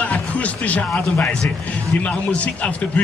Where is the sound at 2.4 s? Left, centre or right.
Centre.